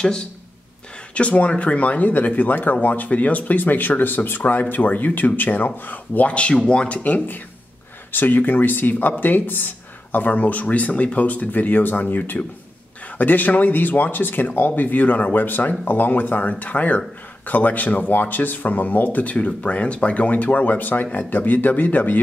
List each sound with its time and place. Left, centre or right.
1.1 s speech: left
7.0 s speech: left